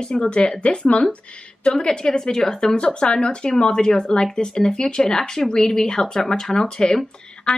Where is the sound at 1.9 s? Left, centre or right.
Left.